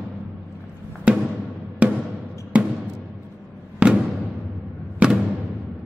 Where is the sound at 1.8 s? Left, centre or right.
Centre.